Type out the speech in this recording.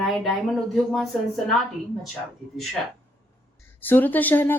Diamond ઉદ્યોગમાં સનસનાટી મચાવી દીધી છે. સુરત શહેરના